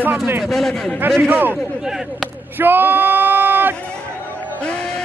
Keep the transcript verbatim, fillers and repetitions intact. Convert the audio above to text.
सामने। Here we go. Shot.